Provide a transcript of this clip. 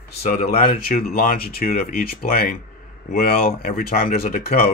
So the latitude, longitude of each plane will, every time there's a decode,